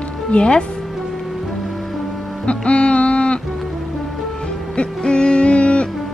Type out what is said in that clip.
Yes.